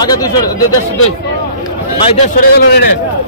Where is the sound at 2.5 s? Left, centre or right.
Left.